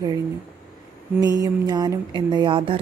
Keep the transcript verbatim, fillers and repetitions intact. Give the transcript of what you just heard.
കഴിഞ്ഞു. നീയും ഞാനും എന്ന യാഥാർത്ഥ്യം.